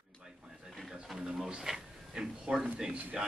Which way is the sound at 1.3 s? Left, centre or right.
Centre.